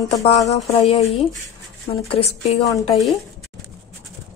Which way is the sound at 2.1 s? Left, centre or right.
Left.